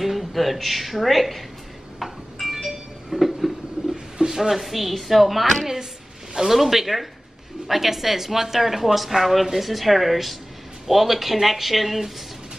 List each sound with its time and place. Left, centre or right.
0.2 s speech: centre
2.3 s music: centre
4.4 s a man's voice: centre